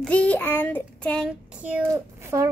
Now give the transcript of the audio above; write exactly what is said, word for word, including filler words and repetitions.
The end. Thank you for.